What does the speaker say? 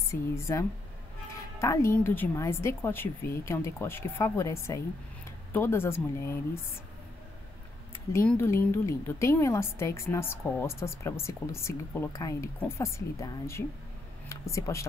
Precisa. Tá lindo demais, decote V, que é um decote que favorece aí todas as mulheres. Lindo, lindo, lindo. Tem um elastex nas costas pra você conseguir colocar ele com facilidade. Você pode estar